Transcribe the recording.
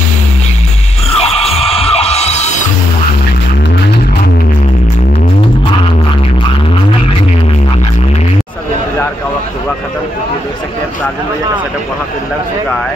सब इंतजार का वक्त हुआ ख़त्म, क्योंकि देख सकते हैं टार्जन भैया का सेटअप वहाँ पे लग चुका है।